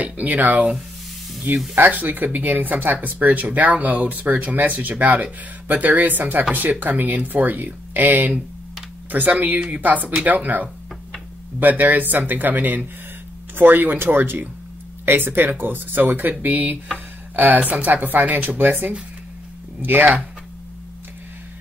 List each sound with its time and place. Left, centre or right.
0.0 s speech: right